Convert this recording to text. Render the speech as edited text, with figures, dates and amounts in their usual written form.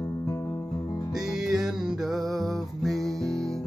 The end of me.